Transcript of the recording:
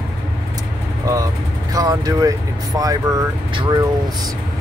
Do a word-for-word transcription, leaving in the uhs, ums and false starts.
Um, conduit and fiber, drills.